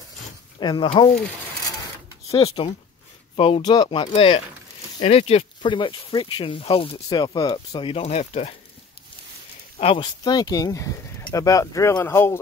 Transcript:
And the whole system folds up like that, and it just pretty much friction holds itself up, so you don't have to. I was thinking about drilling holes.